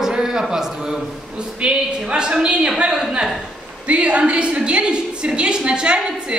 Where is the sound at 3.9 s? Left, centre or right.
Right.